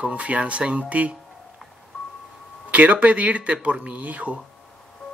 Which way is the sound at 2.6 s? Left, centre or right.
Right.